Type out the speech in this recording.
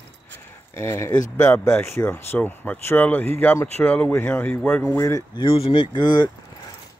And it's bare back here. So my trailer, he got my trailer with him. He working with it, using it good.